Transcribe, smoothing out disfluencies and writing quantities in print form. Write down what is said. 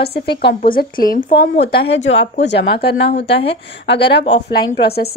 और सिर्फ एक composite claim form होता है जो आपको जमा करना होता है अगर आप ऑफलाइन प्रोसेस।